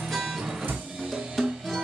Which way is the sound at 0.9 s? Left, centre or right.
Centre.